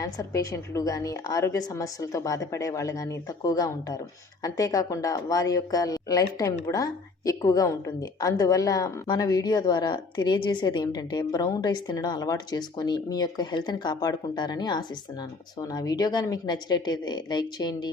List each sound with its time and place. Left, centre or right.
0.0 s a woman's voice: centre